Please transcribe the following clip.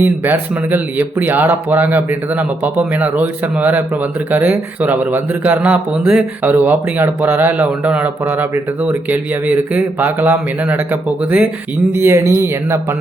பேட்ஸ்மேன்கள் எப்படி ஆட போறாங்க அப்படின்றத நம்ம பார்ப்போம். ஏன்னா ரோஹித் சர்மா வேற இப்போ வந்திருக்காரு. ஸோ அவர் வந்திருக்காருன்னா அப்போ வந்து அவர் ஓப்பனிங் ஆட போறாரா இல்லை ஒன் டவுன் ஆட போறாரா அப்படின்றது ஒரு கேள்வியாவே இருக்கு. பார்க்கலாம் என்ன நடக்க போகுது, இந்திய அணி என்ன பண்ண.